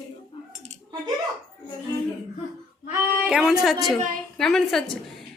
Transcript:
কেমন সাজছো? কেমন সাজছো?